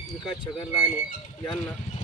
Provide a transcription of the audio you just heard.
विकास छगन लहाने यांना.